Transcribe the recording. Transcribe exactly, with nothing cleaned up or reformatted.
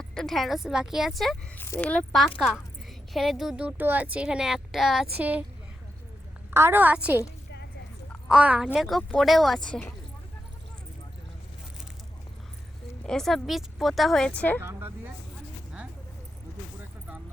একটা ঢ্যাঁড়স বাকি আছে, এগুলো পাকা। এখানে দু দুটো আছে, এখানে একটা আছে, আরও আছে, অনেকও পড়েও আছে। এসব বীজ পোতা হয়েছে। ডান্ডা দিয়ে, হ্যাঁ, ওই যে উপরে একটা ডান্ডা।